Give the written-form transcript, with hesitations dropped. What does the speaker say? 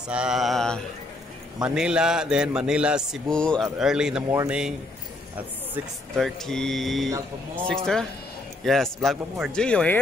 Sa Manila, then Manila, Cebu at early in the morning at 6:30. 6:30? Yes, Vlog pa more. Gio here.